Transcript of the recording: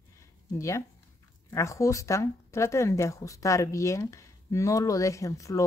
¿Ya? Ajustan, traten de ajustar bien, no lo dejen flojo.